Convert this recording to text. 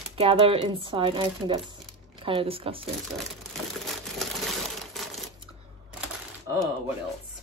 gather inside, and I think that's kind of disgusting. So, oh, what else?